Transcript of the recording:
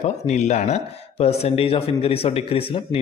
അപ്പോൾ നില്ലാണ്. Percentage of increase or ഡിക്രീസിലും.